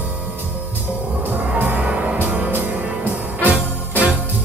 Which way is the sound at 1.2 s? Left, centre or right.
Right.